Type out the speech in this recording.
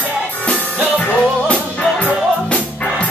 No more, no more.